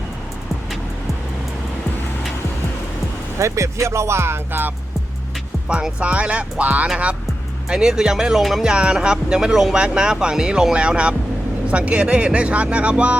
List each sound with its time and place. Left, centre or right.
3.3 s speech: right
5.6 s speech: centre
8.7 s speech: centre